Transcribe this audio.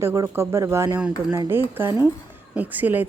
కూడా కొబ్బరి బాగానే ఉంటుందండి, కానీ మిక్సీలో అయితే.